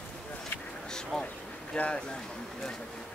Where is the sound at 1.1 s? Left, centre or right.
Centre.